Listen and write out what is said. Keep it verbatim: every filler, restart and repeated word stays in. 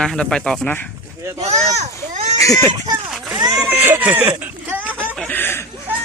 นะเราไปต่อนะ โอเคต่อเลย